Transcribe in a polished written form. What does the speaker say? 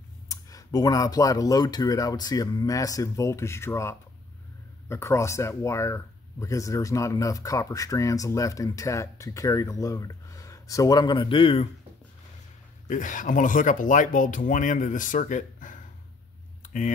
But when I applied a load to it, I would see a massive voltage drop across that wire because there's not enough copper strands left intact to carry the load. So what I'm going to do, I'm going to hook up a light bulb to one end of this circuit.